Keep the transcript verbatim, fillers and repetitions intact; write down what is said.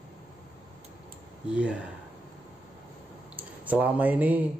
Iya. Selama ini.